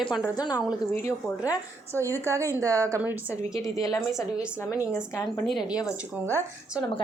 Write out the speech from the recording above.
பண்ணுறதும் நான் உங்களுக்கு வீடியோ போடுறேன். ஸோ இதுக்காக இந்த கம்யூனிட்டி சர்டிஃபிகேட், இது எல்லாமே சர்டிஃபிகேட்ஸ் எல்லாமே நீங்கள் ஸ்கேன் பண்ணி ரெடியாக வச்சுக்கோங்க. ஸோ நம்ம.